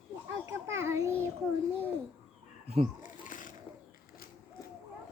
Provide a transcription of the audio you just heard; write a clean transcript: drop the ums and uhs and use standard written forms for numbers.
เอากระเป๋านี่คนนี่